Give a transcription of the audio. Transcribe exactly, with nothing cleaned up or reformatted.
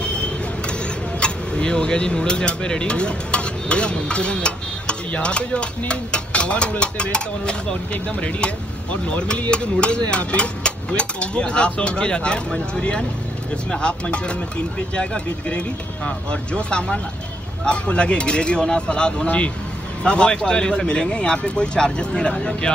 तो ये हो गया जी नूडल्स यहाँ पे रेडी। भैया भैया मंचूरियन लेना। तो यहाँ पे जो अपनी तवा नूडल्स है, वेज तवा नूडल्स उनके एकदम रेडी है। और नॉर्मली ये जो नूडल्स है यहाँ पे वो एक कॉम्बो के साथ सर्व किए जाते हैं। मंचूरियन, जिसमें हाफ मंचूरियन में तीन पीस जाएगा विद ग्रेवी। हाँ। और जो सामान आपको लगे, ग्रेवी होना, सलाद होना, जी, वो सब आपको अवेलेबल एक्स्ट्रा ले सकते हैं। मिलेंगे। यहाँ पे कोई चार्जेस नहीं रखते। क्या?